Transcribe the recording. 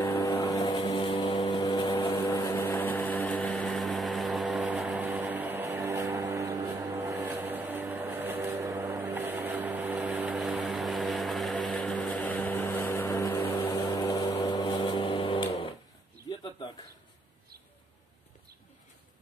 Где-то так.